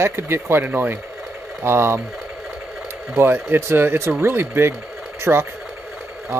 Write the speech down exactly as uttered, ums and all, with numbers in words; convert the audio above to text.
That could get quite annoying. Um, but it's a it's a really big truck.